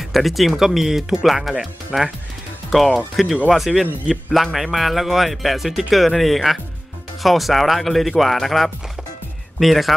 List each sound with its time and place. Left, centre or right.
0.1 s speech: centre
1.9 s speech: centre
2.7 s speech: centre